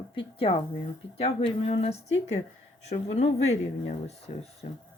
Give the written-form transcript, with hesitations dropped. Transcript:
Підтягуємо. Підтягуємо його настільки, щоб воно вирівнялося. Ось.